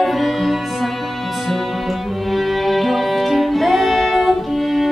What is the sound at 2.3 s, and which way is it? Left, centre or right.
Music, centre.